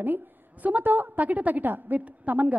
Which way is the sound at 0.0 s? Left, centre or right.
Right.